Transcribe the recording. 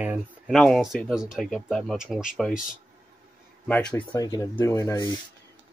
And in all honesty, it doesn't take up that much more space. I'm actually thinking of doing a